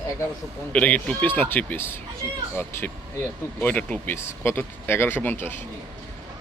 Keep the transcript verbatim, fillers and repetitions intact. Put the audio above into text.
এগারোশো পঞ্চাশ। এটা কি টু পিস না থ্রি পিস? আচ্ছা, টু পিস। ওইটা টু পিস কত? এগারোশো পঞ্চাশ। জি।